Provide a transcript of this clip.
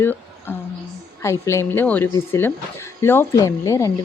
High ഫ്ലെയിമിൽ ഒരു വിസിലും law ഫ്ലെയിമിൽ 2.